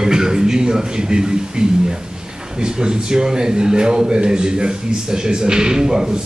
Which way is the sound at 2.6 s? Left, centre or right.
Right.